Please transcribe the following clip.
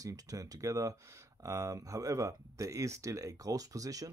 Seem to turn together. However, there is still a ghost position.